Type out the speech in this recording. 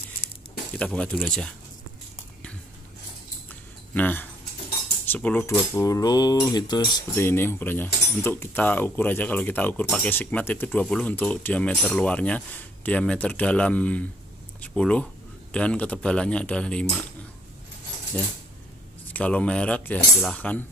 Kita buka dulu aja. Nah, 10-20 itu seperti ini ukurannya. Untuk kita ukur aja, kalau kita ukur pakai Sigmat itu 20 untuk diameter luarnya, diameter dalam 10, dan ketebalannya adalah 5 ya. Kalau merek ya silahkan.